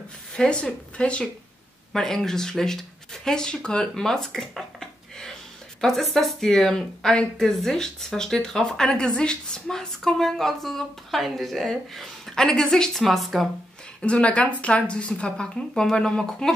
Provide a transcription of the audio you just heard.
Facial, mein Englisch ist schlecht. Facial Mask. Was ist das hier? Ein Gesichts, was steht drauf? Eine Gesichtsmaske. Oh mein Gott, so peinlich, ey. Eine Gesichtsmaske. In so einer ganz kleinen, süßen Verpackung. Wollen wir nochmal gucken,